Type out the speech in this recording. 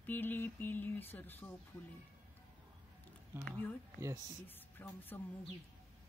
Pili Pili Sarso Phule. Have you heard? Yes. It is from some movie.